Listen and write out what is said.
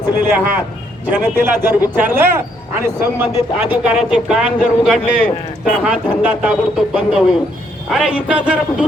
बसलेले आहात. जनतेला जर विचारलं आणि संबंधित अधिकाऱ्याचे कान जर उघडले तर हा धंदा ताबडतोब बंद होईल. अरे, इथं जर.